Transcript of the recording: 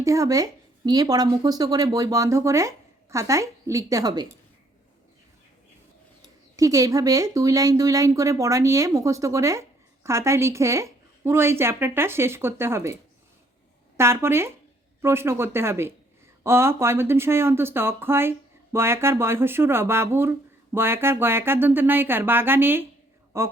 নিতে হবে, নিয়ে পড়া মুখস্থ করে বই বন্ধ করে খাতায় লিখতে হবে। ঠিক এইভাবে দুই লাইন দুই লাইন করে পড়া নিয়ে মুখস্থ করে খাতায় লিখে পুরো এই চ্যাপ্টারটা শেষ করতে হবে। তারপরে প্রশ্ন করতে হবে। অ কয়মদ্দুন অন্তস্থ অক্ষয়, বয়াকার বয়হস্যুর বাবুর, বয়াকার গয়াকার দন্ত নায়িকার বাগানে।